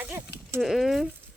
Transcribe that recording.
હમ.